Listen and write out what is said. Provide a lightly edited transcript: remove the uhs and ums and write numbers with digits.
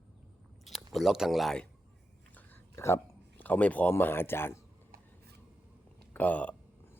ปลดล็อกทางไลน์ นะครับเขาไม่พร้อมมาหาอาจารย์ ก็